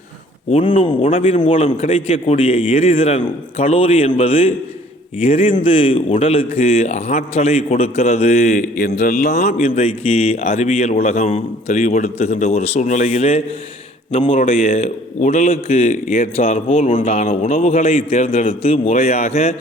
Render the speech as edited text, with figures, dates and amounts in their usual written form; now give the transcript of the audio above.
உண்ணும் உணவின் மூலம் கிடைக்கக்கூடிய எரிதிறன் கலோரி என்பது எரிந்து உடலுக்கு ஆற்றலை கொடுக்கிறது என்றெல்லாம் இன்றைக்கு அறிவியல் உலகம் தெளிவுபடுத்துகின்ற ஒரு சூழ்நிலையிலே நம்மளுடைய உடலுக்கு ஏற்றாற்போல் உண்டான உணவுகளை தேர்ந்தெடுத்து முறையாக.